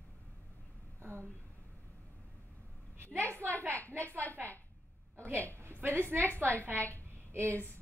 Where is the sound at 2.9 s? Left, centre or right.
Right.